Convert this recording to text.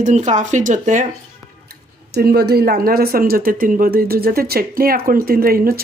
ಇದನ್ನು ಕಾಫಿ ಜೊತೆ ತಿನ್ಬೋದು, ಇಲ್ಲ ಅನ್ನ ರಸಂ ಜೊತೆ ತಿನ್ಬೋದು. ಇದ್ರ ಜೊತೆ ಚಟ್ನಿ ಹಾಕ್ಕೊಂಡು ತಿಂದರೆ ಇನ್ನೂ.